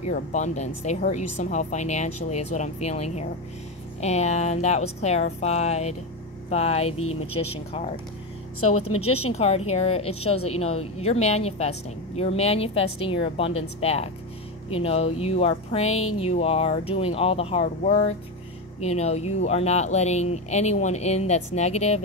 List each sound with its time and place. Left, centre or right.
0.0 s speech: left
7.0 s speech: left
7.3 s speech: left
8.5 s speech: left
9.2 s speech: left